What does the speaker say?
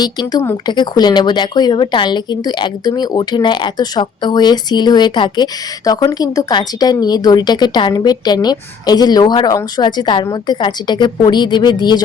কিন্তু মুখটাকে খুলে নেব। দেখো এইভাবে টানলে কিন্তু একদমই ওঠে না, এত শক্ত হয়ে সিল হয়ে থাকে। তখন কিন্তু কাঁচিটা নিয়ে দড়িটাকে টানবে, টেনে এই যে লোহার অংশ আছে তার মধ্যে কাঁচিটাকে পরিয়ে দেবে, দিয়ে।